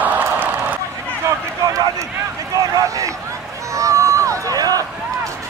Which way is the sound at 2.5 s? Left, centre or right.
Right.